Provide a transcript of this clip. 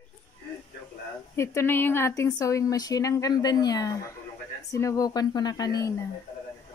Joke lang. Ito na yung ating sewing machine. Ang ganda niya. Sinubukan ko na kanina.